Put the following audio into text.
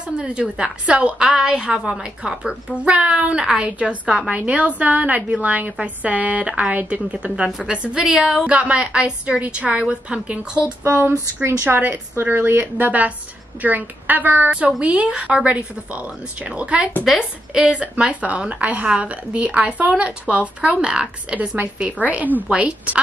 Something to do with that. So I have on my copper brown. I just got my nails done. I'd be lying if I said I didn't get them done for this video. Got my iced dirty chai with pumpkin cold foam. Screenshot it. It's literally the best drink ever. So we are ready for the fall on this channel, okay? This is my phone. I have the iPhone 12 Pro Max. It is my favorite in white.